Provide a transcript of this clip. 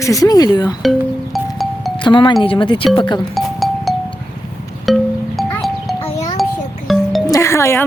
Sesi mi geliyor? Tamam anneciğim, hadi çık bakalım. Ay, ayağım şakası. Ayağım.